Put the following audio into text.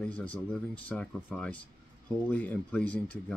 As a living sacrifice, holy and pleasing to God.